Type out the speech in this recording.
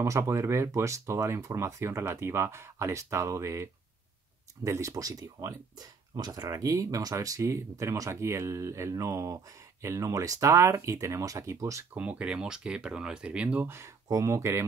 Vamos a poder ver pues toda la información relativa al estado del dispositivo, ¿vale? Vamos a cerrar aquí, vamos a ver si tenemos aquí el no molestar y tenemos aquí pues cómo queremos que, perdón, no lo estáis viendo, cómo queremos.